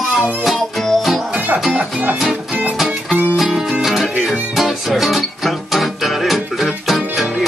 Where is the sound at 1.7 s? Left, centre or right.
Right.